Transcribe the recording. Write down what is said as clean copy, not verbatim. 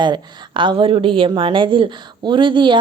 அவருடைய மனதில் உறுதியாக.